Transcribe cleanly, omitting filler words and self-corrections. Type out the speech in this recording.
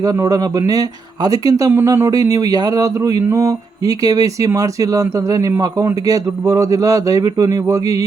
ನೋಡೋಣ ಬನ್ನಿ. ಅದಕ್ಕಿಂತ ಮುನ್ನ ನೋಡಿ, ನೀವು ಯಾರಾದರೂ ಇನ್ನೂ eKYC ಮಾಡಿಸಿಲ್ಲ ಅಂತಂದರೆ ನಿಮ್ಮ ಅಕೌಂಟ್ಗೆ ದುಡ್ಡು ಬರೋದಿಲ್ಲ. ದಯವಿಟ್ಟು ನೀವು ಹೋಗಿ.